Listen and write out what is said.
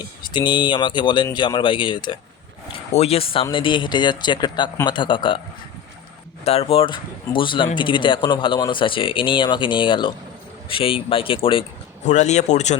তিনি আমাকে বলেন যে আমার বাইকে যেতে। ওই যে সামনে দিয়ে হেঁটে যাচ্ছে একটা টাক মাথা কাকা। তারপর বুঝলাম পৃথিবীতে এখনও ভালো মানুষ আছে। ইনিই আমাকে নিয়ে গেল সেই বাইকে করে ঘোড়ালিয়া পর্যন্ত।